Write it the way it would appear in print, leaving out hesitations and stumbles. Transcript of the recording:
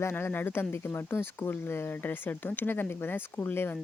அதனால் நடுத்தம்பிக்கு மட்டும் school dress எடுத்தோம். சின்ன தம்பிக்கு பார்த்தீங்கன்னா ஸ்கூல்லேயே வந்து.